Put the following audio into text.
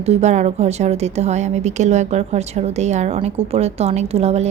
দুইবার আরও ঘর ঝাড়ু দিতে হয়। আমি বিকেলেও একবার ঘর ঝাড়ু দিই, আর অনেক উপরে তো অনেক ধুলাবালি।